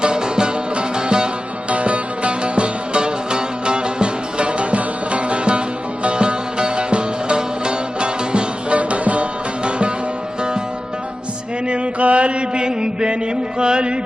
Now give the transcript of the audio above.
Senin kalbin benim kalbim.